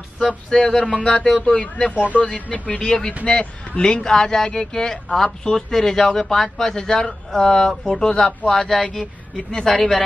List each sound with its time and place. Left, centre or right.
0.5 s speech: centre
2.8 s speech: centre